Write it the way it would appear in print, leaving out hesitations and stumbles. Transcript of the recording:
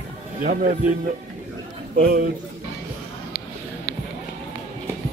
Die haben ja den.